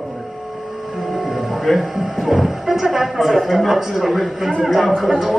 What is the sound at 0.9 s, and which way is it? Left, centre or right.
Speech, centre.